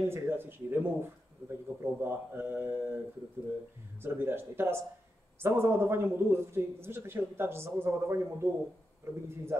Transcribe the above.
Inicjalizacji, czyli remove do takiego probe'a, który zrobi resztę. I teraz samo załadowanie modułu, zazwyczaj to się robi tak, że samo załadowanie modułu robi inicjalizację.